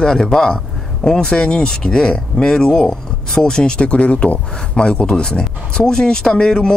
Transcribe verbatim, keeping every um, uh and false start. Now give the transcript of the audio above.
であれば、音声認識でメールを送信してくれると、まあ、いうことですね。送信したメールも